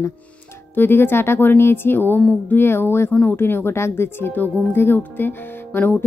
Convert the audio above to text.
তো এদিকে চাটা করে নিয়েছি, ও মুখ ধুয়ে, ও এখনও উঠেনি, ওকে ডাক দিচ্ছি। তো ঘুম থেকে উঠতে মানে উঠে।